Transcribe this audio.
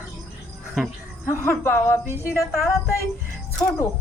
আমার বাবা পিসিরা তারা তাই ছোট।